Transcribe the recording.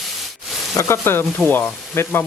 แล้วก็เติมถั่วเม็ดมะ